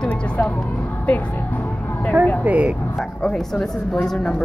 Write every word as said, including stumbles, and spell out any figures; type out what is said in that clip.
Do it yourself and fix it. There we go. Perfect. Okay, so this is blazer number